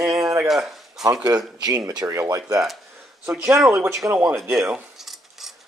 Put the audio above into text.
And I got a hunk of jean material like that. So generally what you're going to want to do